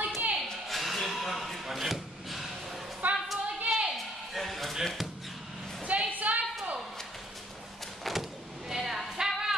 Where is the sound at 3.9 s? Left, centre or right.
Centre.